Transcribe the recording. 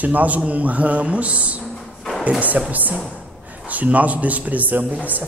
Se nós o honramos, ele se aproxima. Se nós o desprezamos, ele se